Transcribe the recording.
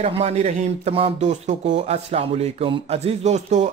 रहमानिर्रहीम। तमाम दोस्तों को अस्सलाम वालेकुम। अजीज़ दोस्तों,